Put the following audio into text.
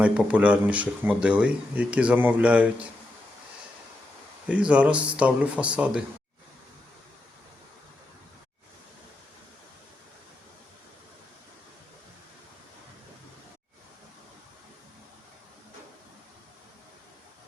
Найпопулярніших моделей, які замовляють. І зараз ставлю фасади.